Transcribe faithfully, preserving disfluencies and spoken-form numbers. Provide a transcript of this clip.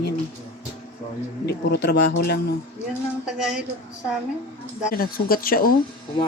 Yan eh. Hindi puro trabaho lang, no. Yun ang tagahilot sa amin. Nagsugat siya, oh.